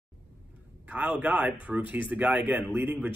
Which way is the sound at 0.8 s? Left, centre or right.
Right.